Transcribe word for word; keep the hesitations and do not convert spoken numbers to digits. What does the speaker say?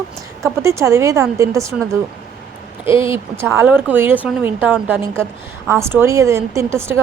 కాకపోతే చదివేది అంత ఇంట్రెస్ట్ ఉండదు. చాలా వరకు వీడియోస్లోనే వింటూ ఉంటాను. ఇంకా ఆ స్టోరీ అది ఎంత ఇంట్రెస్ట్గా.